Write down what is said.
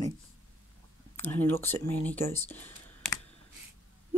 And he looks at me and he goes,